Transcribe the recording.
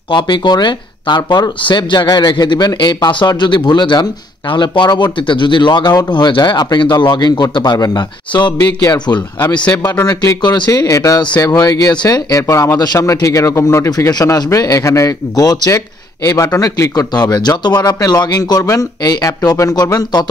Copy করে তারপর save জায়গায় রেখে দিবেন। এই পাসওয়ার্ড যদি ভুলে যান তাহলে পরবর্তীতে যদি লগ আউট হয়ে যায় আপনি কিন্তু আর লগ ইন করতে পারবেন না। So be careful. আমি সেভ বাটনে ক্লিক করেছি, এটা সেভ হয়ে গিয়েছে। এরপর আমাদের সামনে ঠিক এরকম নোটিফিকেশন আসবে, এখানে গো চেক এই বাটনে ক্লিক করতে হবে। যতবার আপনি লগ ইন করবেন, এই অ্যাপটি ওপেন করবেন, তত